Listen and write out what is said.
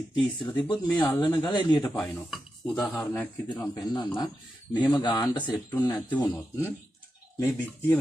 බිත්තිය ඉස්සලා තිබ්බොත් මේ අල්ලන ගල එළියට පනිනවා. උදාහරණයක් විදිහට මම පෙන්නන්නම්. මෙහෙම ගානට සෙට් වුනේ නැති වුණොත් මේ බිත්තිය.